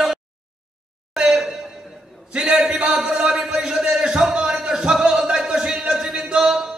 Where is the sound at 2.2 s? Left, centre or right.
Right.